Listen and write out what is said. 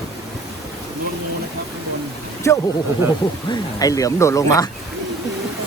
โจ้ ไอเหลือมโดดลงมา